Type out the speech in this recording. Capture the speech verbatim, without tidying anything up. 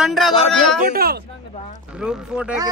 Group photo.